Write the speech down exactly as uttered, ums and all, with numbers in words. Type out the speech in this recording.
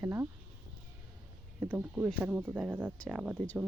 না, একদম কুয়াশার মতো দেখা যাচ্ছে আবাদি জমি।